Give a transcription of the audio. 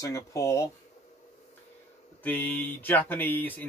Singapore. The Japanese in